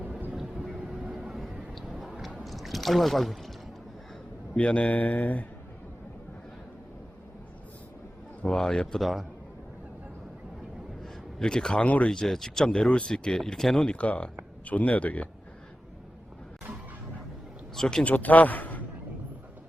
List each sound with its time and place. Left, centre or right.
0.8 s vehicle: centre
2.4 s a sound: centre
4.5 s speech: left
8.4 s speech: centre
9.0 s a man's voice: centre
11.0 s a man's voice: centre
12.1 s speech: centre
13.8 s speech: left
17.7 s speech: centre
18.0 s a man's voice: left